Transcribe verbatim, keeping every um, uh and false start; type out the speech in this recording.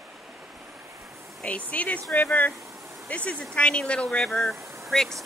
Hey, see this river? This is a tiny little river, creek.